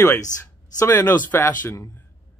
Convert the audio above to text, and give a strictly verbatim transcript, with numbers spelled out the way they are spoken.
Anyways, somebody that knows fashion.